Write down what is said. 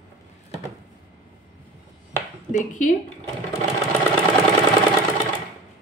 देखिए।